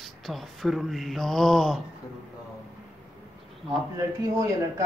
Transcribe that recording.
अस्तगफिरुल्लाह। आप लड़की हो या लड़का?